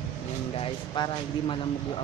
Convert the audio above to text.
Yan guys, para hindi malamog yung